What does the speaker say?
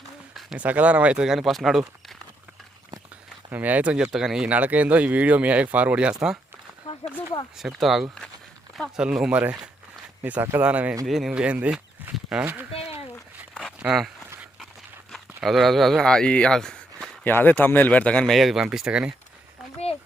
నీ సకదానం అవుతుంది కానీ ఫస్ట్ నడు. మీ అయ్యతో చెప్తా కానీ ఈ నడక ఏందో ఈ వీడియో మీ అయ్యకి ఫార్వర్డ్ చేస్తా. చెప్తా ఆగు. అసలు నువ్వు మరే నీ చక్కదానం ఏంది, నువ్వేంది? ఆ? ఆ. అదు అదు అదు అదే తమ్నేలు పెడతా కానీ మీ అయ్యకి పంపిస్తా కానీ.